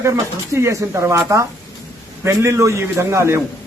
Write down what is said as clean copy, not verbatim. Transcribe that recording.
కర్మ సృష్టి చేసిన తర్వాత పెళ్లిళ్ళు ఈ విధంగా లేవు.